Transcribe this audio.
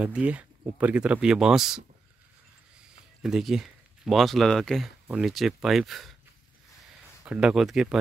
दिए ऊपर की तरफ ये बांस, ये देखिए बांस लगा के और नीचे पाइप खड्डा खोद के।